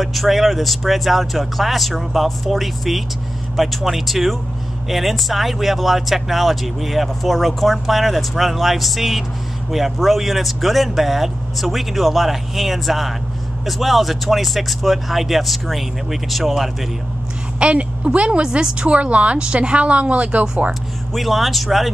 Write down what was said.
Trailer that spreads out into a classroom about 40 feet by 22. And inside we have a lot of technology. We have a 4-row corn planter that's running live seed. We have row units, good and bad, so we can do a lot of hands-on, as well as a 26-foot high-def screen that we can show a lot of video. And when was this tour launched and how long will it go for? We launched right in